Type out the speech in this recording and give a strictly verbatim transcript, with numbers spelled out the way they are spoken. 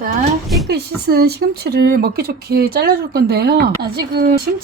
자, 깨끗이 씻은 시금치를 먹기 좋게 잘라줄 건데요. 아직은 시금치